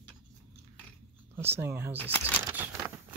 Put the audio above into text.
This thing has this touch.